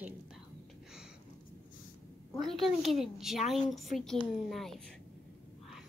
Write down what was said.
About. We're gonna get a giant freaking knife.